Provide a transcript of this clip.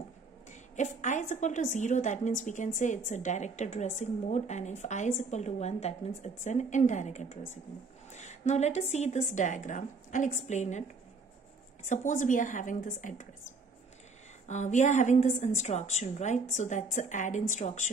If I is equal to 0, that means we can say it's a direct addressing mode, and if I is equal to 1, that means it's an indirect addressing mode. Now let us see this diagram. I'll explain it. Suppose we are having this address. We are having this instruction, right? So that's an add instruction.